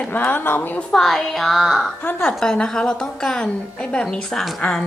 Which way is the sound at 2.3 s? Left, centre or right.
Centre.